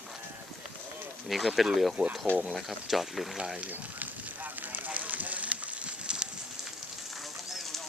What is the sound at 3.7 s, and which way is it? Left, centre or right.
Fire, right.